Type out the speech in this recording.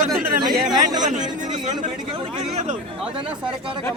ನಮಗೆ ಮ್ಯಾಟ್ರ್ ಬನ್ನಿ. ಏನು ಬೇಡಿಕೆ ಕೊಡ್ತೀರಿ ಅದನ್ನ ಸರ್ಕಾರ.